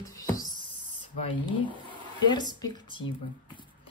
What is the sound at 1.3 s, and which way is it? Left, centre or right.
Speech, centre.